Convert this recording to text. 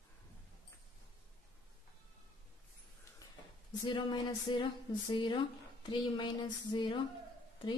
0 minus 0 0, 3 minus 0 3.